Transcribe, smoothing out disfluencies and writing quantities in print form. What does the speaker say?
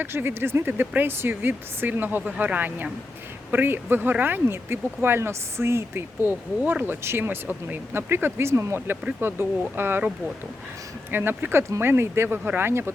Як же відрізнити депресію від сильного вигорання? При вигоранні ти буквально ситий по горло чимось одним. Наприклад, візьмемо для прикладу роботу. Наприклад, в мене йде вигорання, бо